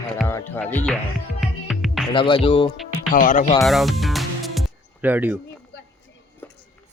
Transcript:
8:30 વાગી ગયા અને આ બાજુ હવારા હવારા રડ્યું.